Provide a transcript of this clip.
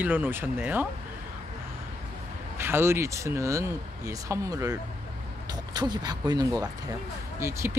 길러 놓으셨네요. 가을이 주는 이 선물을 톡톡히 받고 있는 것 같아요. 이.